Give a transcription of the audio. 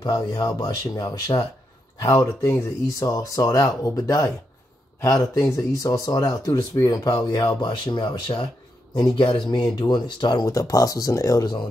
Power Yahweh Hashem Yahawashi. How the things that Esau sought out, Obadiah. How the things that Esau sought out through the Spirit and power of Yahweh Hashem Yahawashi. And he got his men doing it, starting with the apostles and the elders on.